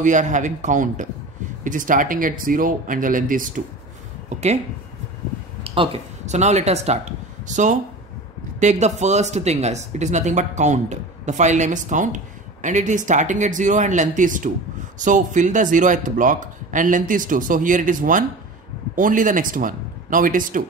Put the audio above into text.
We are having count, which is starting at 0 and the length is 2. Okay, so now let us start. So take the first thing as it is nothing but count. The file name is count and it is starting at 0 and length is 2. So fill the 0th block and length is 2. So here it is 1, only the next one. Now it is 2.